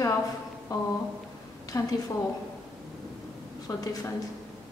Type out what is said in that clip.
12 or 24 for different.